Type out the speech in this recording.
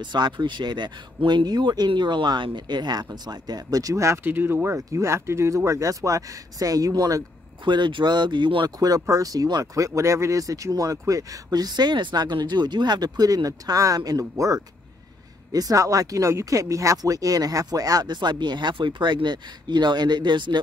So I appreciate that. When you are in your alignment, it happens like that. But you have to do the work. You have to do the work. That's why saying you want to quit a drug, or you want to quit a person, you want to quit whatever it is that you want to quit. But you're saying it's not going to do it. You have to put in the time and the work. It's not like, you know, you can't be halfway in and halfway out. That's like being halfway pregnant, you know, and there's no,